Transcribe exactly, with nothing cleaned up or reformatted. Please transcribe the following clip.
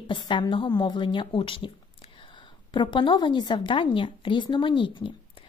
Писемного мовлення учнів. Пропоновані завдання різноманітні.